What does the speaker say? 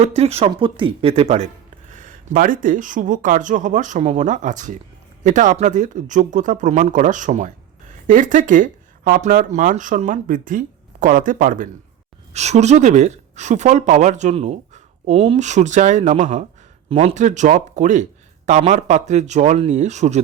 পৈতৃক সম্পত্তি পেতে পারেন। বাড়িতে শুভ কার্য হবার সম্ভাবনা আছে। এটা আপনাদের যোগ্যতা প্রমাণ করার সময়। এর থেকে আপনার মান সম্মান বৃদ্ধি করাতে পারবেন। সূর্যদেবের সুফল পাওয়ার জন্য ওম সূর্যায় নমঃ মন্ত্রের জপ করে তামার পাত্রে জল নিয়ে সূর্য।